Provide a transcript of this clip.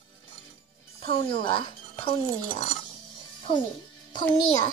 Ponia. Ponia. Pony. Ponia.